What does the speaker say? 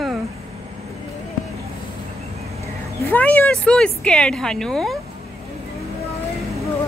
Why you are so scared, Hanu?